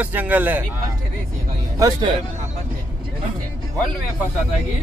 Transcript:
जंगल है। फर्स्ट है। वर्ल्ड में फर्स्ट आता है कि।